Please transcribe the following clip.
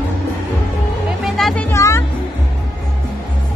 Pipintasin nyo ah.